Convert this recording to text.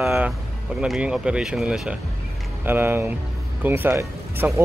Pag naging operational na siya, parang kung sa isang